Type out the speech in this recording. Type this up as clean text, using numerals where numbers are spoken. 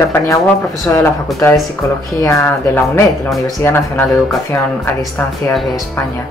Paniagua, profesora de la Facultad de Psicología de la UNED, la Universidad Nacional de Educación a Distancia de España.